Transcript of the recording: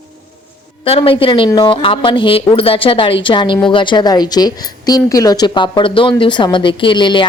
तर मैत्रिणींनो, आपण हे उडदाच्या डाळीचे आणि मुगाच्या डाळीचे 3 किलोचे पापड 2 दिवसामध्ये केलेले.